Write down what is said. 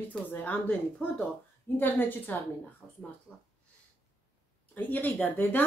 ბითლზე ამდენი ფოტო ინტერნეტშიც არ მინახავს მართლა. იყიდა დედამ.